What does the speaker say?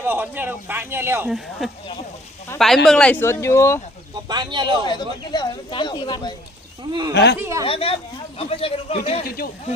หอนเมียแล้วปะเมียแล้ว ไปเบิ่งไลฟ์สดอยู่ ก็ปะเมียแล้ว 3-4 วัน แม่เอาไปใช้กันลูก จุจุจุ